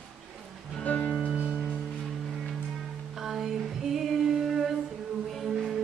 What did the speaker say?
I peer through.